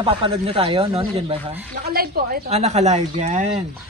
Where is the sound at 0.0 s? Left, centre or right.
Centre.